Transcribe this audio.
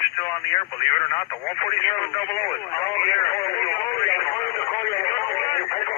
Still on the air, believe it or not, the 14700 is on the air.